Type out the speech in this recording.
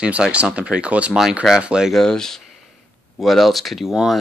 Seems like something pretty cool. It's Minecraft Legos. What else could you want?